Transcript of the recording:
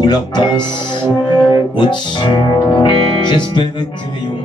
Leur passe au-dessus. J'espérais.